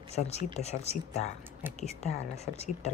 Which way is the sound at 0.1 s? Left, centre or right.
Left.